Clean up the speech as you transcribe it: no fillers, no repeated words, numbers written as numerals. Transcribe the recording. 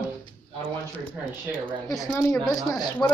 I don't want you repairing shit around here. It's none of your business. What?